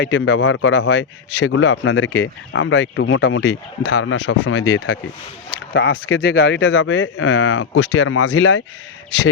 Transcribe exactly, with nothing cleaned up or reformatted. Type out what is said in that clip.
Item ব্যবহার করা হয় সেগুলো আপনাদেরকে আমরা একটু মোটামুটি ধারণা সবসময় দিয়ে থাকি। তো আজকে যে গাড়িটা যাবে কুষ্টিয়ার মাঝিলায়, সেই।